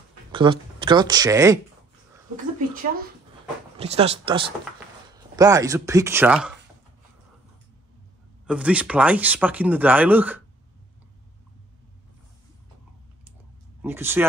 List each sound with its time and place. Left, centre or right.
0.3 s speech: centre
3.7 s speech: centre
8.5 s speech: centre
13.8 s speech: centre